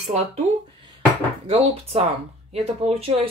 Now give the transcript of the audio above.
Кислоту голубцам. И это получилось.